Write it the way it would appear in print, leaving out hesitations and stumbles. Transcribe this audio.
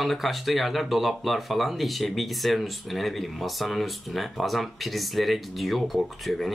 Anda kaçtığı yerler dolaplar falan değil, şey bilgisayarın üstüne, ne bileyim masanın üstüne, bazen prizlere gidiyor, korkutuyor beni.